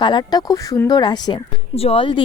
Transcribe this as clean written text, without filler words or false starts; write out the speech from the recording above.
কালারটা খুব সুন্দর আসে। জল।